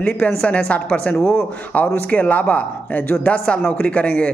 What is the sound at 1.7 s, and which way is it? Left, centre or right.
A man's voice, left.